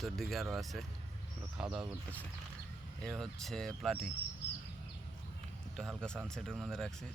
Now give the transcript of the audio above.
তোর দিকে আরও আছে, খাওয়া দাওয়া করতেছে। এ হচ্ছে প্লাটি, একটু হালকা সানসেটের মধ্যে রাখছি।